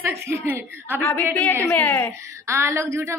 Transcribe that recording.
अभी पेट में है। हाँ, लोग झूठा।